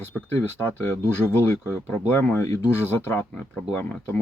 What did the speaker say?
Перспективі стати дуже великою проблемою і дуже затратною проблемою. Тому